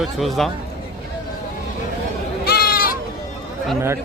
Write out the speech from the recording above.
చూద్దాం. మేక.